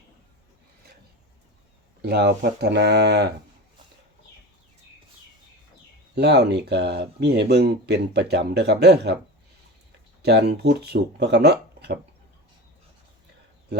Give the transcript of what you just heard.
ลาวพัฒนา ลาวนี่ก็มีให้เบิ่งเป็นประจำเด้อครับเด้อครับ จันทร์พุธศุกร์เนาะครับเนาะครับ